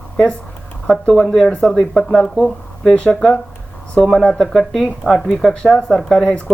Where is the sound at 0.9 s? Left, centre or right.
Centre.